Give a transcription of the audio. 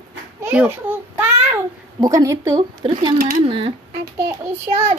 Yuk. Bukan. Bukan itu. Terus yang mana? Ada iso.